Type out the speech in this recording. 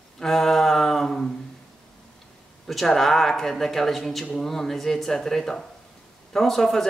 Do Charaka, daquelas 20 gunas e etc e tal. Então, só fazendo